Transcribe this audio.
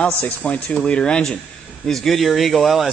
6.2 liter engine. These Goodyear Eagle LS.